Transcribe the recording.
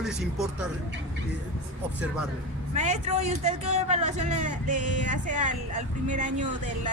Les importa observarlo. Maestro, ¿y usted qué evaluación le hace al primer año de la